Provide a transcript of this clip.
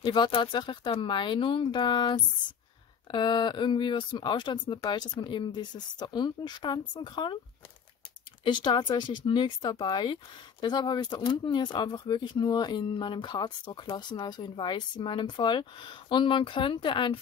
Ich war tatsächlich der Meinung, dass irgendwie was zum Ausstanzen dabei ist, dass man eben dieses da unten stanzen kann. Ist tatsächlich nichts dabei. Deshalb habe ich es da unten jetzt einfach wirklich nur in meinem Cardstock lassen, also in weiß in meinem Fall. Und man könnte ein